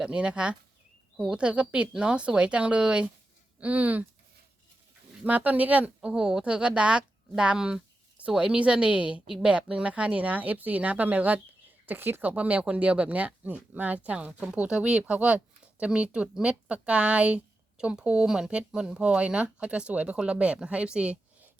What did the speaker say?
แบบนี้นะคะ หูเธอก็ปิดเนาะสวยจังเลย มาต้นนี้ก็โอ้โห เธอก็ dark ดำสวยมีเสน่ห์อีกแบบหนึ่งนะคะ นี่นะ FC นะป้าแมวก็จะคิดของป้าแมวคนเดียวแบบเนี้ย นี่มาช่างชมพูทวีปเขาก็จะมีจุดเม็ดประกาย ชมพูเหมือนเพชรเหมือนพลอยเนาะเขาจะสวยไปคนละแบบนะคะ FC.